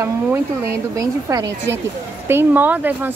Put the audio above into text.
Muito lindo, bem diferente. Gente, tem moda evangélica.